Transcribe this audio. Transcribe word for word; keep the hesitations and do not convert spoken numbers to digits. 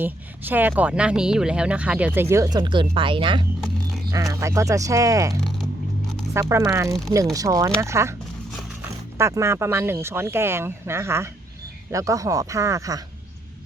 แช่ก่อนหน้านี้อยู่แล้วนะคะ เดี๋ยวจะเยอะจนเกินไปนะ อ่าแต่ก็จะแช่ สักประมาณ หนึ่ง ช้อนนะคะ ตักมาประมาณ หนึ่ง ช้อนแกงนะคะ แล้วก็ห่อผ้าค่ะ